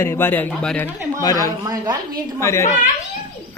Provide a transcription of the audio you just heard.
બારે આવી, બારે આવી, બારે આવી. અરે અરે.